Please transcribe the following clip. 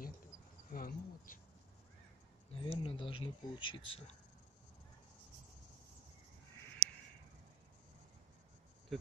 Нет. А, ну вот. Наверное, должно получиться.